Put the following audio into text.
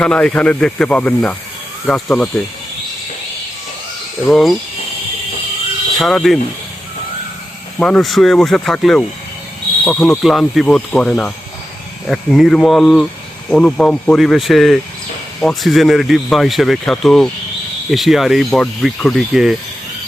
এখানে দেখতে পাবেন না গাছতলাতে। এবং সারাদিন মানুষ শুয়ে বসে থাকলেও কখনো ক্লান্তি বোধ করে না। এক নির্মল অনুপম পরিবেশে অক্সিজেনের ডিব্বা হিসেবে খ্যাত এশিয়ার এই বটবৃক্ষটিকে।